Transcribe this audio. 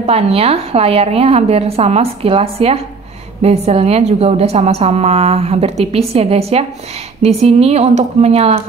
Depannya layarnya hampir sama sekilas ya. Bezelnya juga udah sama-sama hampir tipis ya guys ya. Di sini untuk menyalakan